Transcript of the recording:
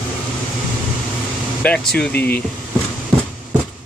Back to the